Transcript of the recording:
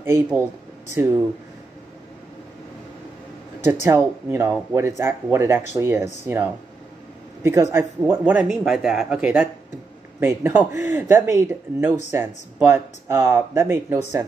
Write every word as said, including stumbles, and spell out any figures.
Able to to tell, you know, what it's what it actually is, you know, because I what, what I mean by that, okay, that made no that made no sense, but uh, that made no sense.